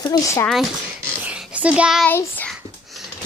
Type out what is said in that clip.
Definitely shy. So guys,